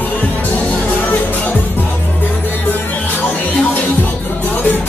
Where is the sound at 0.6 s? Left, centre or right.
Left.